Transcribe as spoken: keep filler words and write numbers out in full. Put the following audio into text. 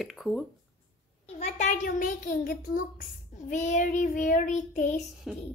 It cool. What are you making? It looks very, very tasty.